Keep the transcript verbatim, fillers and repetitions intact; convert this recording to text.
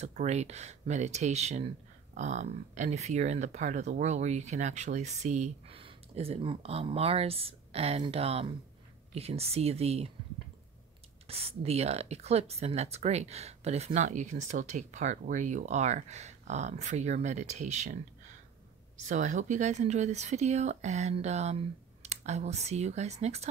A great meditation. Um, and if you're in the part of the world where you can actually see, is it uh, Mars, and um, you can see the the uh, eclipse, then that's great. But if not, you can still take part where you are um, for your meditation. So I hope you guys enjoy this video, and um, I will see you guys next time.